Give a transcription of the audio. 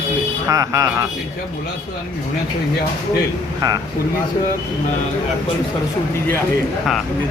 हां हां हां त्यांच्या मुलाचं आणि मेहुण्याचं हे हॉटेल पूर्वीचं ॲपल सरस्वती जे आहे, म्हणजे.